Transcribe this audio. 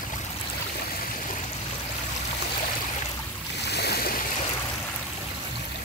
(no speech)